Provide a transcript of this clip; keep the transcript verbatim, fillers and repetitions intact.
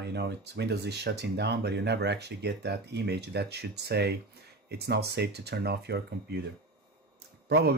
You know, it's Windows is shutting down, but you never actually get that image that should say it's now safe to turn off your computer. Probably.